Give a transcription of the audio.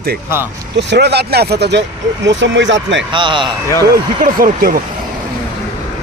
तो सरळ जात नाही असा, त्याच्या मोसममुळे जात नाही. हा हा तो इकडं सरकतोय बघ.